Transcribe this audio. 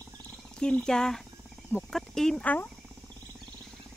Chim cha một cách im ắng.